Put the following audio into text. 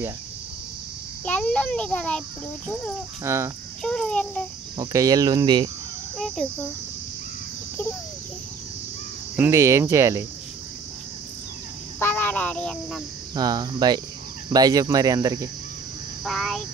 L ఉంది కదా ఇప్పుడు చూడు. చూడు L. Okay, L ఉంది. ఇదిగో. కింద ఉంది. ఉంది, ఏం చేయాలి? పద డాడీ, వెళ్దాం. బాయ్ బాయ్ చెప్పు మరి అందరికీ. బాయ్.